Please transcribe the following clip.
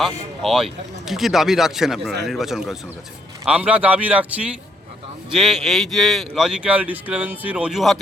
হয়। কি কি দাবি রাখছেন আপনারা নির্বাচন কমিশনের কাছে? আমরা দাবি রাখছি যে এই যে লজিক্যাল ডিসক্রিপেন্সির অজুহাতে।